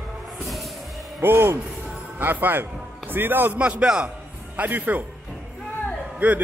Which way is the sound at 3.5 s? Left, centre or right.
Right.